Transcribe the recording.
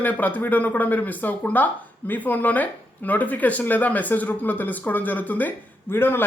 ప్రతి వీడియోను కూడా మీరు మిస్ అవ్వకుండా మీ ఫోన్లోనే నోటిఫికేషన్ లేదా మెసేజ్ రూపంలో తెలుసుకోవడం జరుగుతుంది. వీడియోను.